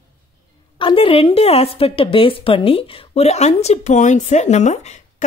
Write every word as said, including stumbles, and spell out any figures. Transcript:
அந்த ரெண்டு ஆஸ்பெக்டை பேஸ் பண்ணி ஒரு அஞ்சு பாயிண்ட்ஸை நம்ம.